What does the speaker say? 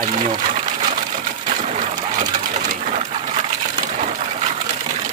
Banyo. Babaan kami.